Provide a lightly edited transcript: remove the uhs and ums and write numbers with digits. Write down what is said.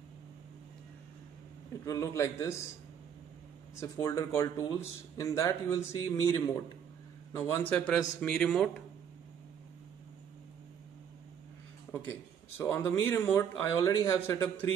It will look like this. It's a folder called Tools. In that you will see MiRemote. Now once I press MiRemote, okay, so on the MiRemote I already have set up three